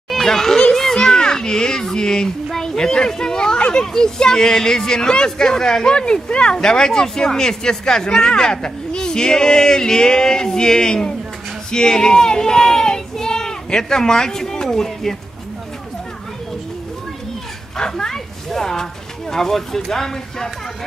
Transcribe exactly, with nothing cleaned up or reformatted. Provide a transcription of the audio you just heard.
Селезень. Это селезень. Ну-ка сказали. Давайте все вместе скажем, ребята. Селезень. Селезень. Это мальчик у утки. Да. А вот сюда мы сейчас.